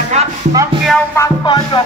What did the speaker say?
ครับโตเกียวมังกรหยก